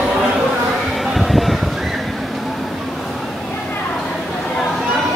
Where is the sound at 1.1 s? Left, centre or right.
Centre.